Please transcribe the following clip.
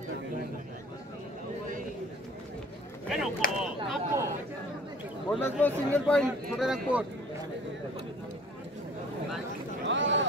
Bonus ball single point Chotanagpur.